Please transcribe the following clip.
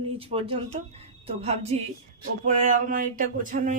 নিচ পর্যন্ত। তো ভাবছি ওপরের আলমারিটা গোছানো।